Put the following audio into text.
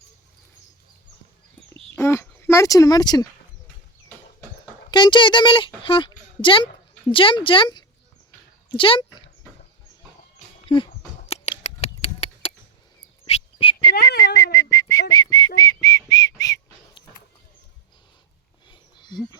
ಹಾಂ, ಮಾಡ್ಚಿನ ಮಾಡ್ಚಿನ. ಕೆಂಚ ಇದ್ದ ಮೇಲೆ. ಹಾಂ, jump jump jump jump. ಹ್ಞೂ.